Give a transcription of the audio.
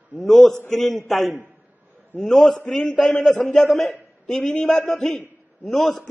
No screen time. No screen time એટલે સમજ્યા તમે? ટીવીની વાત નથી. નો.